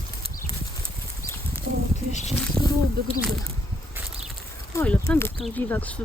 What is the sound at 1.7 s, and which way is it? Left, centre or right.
Speech, right.